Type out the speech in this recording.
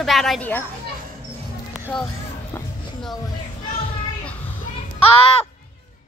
A bad idea. Oh, no way. Oh!